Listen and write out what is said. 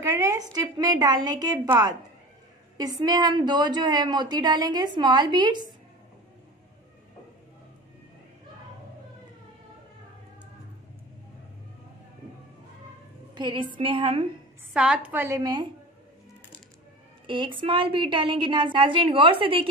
कर रहे हैं। स्ट्रिप में डालने के बाद इसमें हम दो जो है मोती डालेंगे, स्मॉल बीड्स। फिर इसमें हम साथ वाले में एक स्मॉल बीड डालेंगे। नाज़रीन गौर से देखिए।